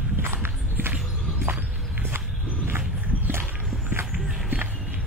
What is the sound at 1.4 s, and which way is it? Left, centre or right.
Walk, right.